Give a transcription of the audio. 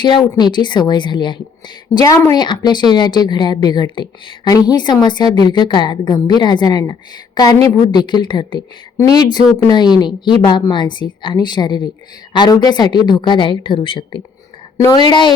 उशिरा उठण्याची सवय झाली आहे, ज्यामुळे आपल्या शरीराचे घड्याळ बिघडते आणि ही समस्या दीर्घकाळात गंभीर आजारांना कारणीभूत देखील ठरते. नीट झोप न येणे ही बाब मानसिक आणि शारीरिक आरोग्यासाठी धोकादायक ठरू शकते. नोएडा.